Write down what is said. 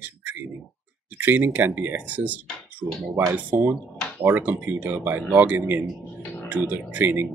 Training. The training can be accessed through a mobile phone or a computer by logging in to the training.